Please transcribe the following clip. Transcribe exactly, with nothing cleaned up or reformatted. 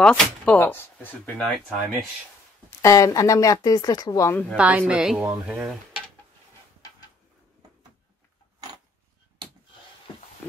Was, but That's, this would be night time-ish. Um, and then we have this little one by me. Little one here.